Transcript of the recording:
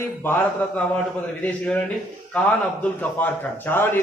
Bharat Ratna award పొందిన విదేశీ ఎవరండి? ఖాన్ అబ్దుల్ గఫార్ ఖాన్. చాలా.